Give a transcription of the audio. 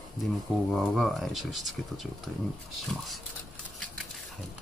で、向こう側が、印つけた状態にします。はい。